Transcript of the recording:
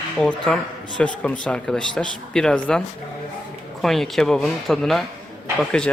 Ortam söz konusu arkadaşlar. Birazdan Konya kebabının tadına bakacağız.